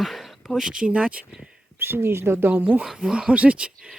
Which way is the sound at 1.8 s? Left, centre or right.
Right.